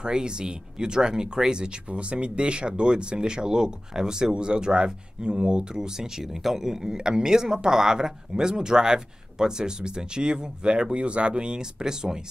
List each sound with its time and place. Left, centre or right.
0.0 s speech: right